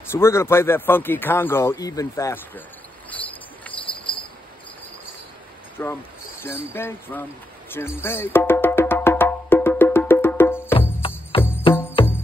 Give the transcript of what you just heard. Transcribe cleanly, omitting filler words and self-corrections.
So we're going to play that funky congo even faster. Drum, djembe, drum, djembe.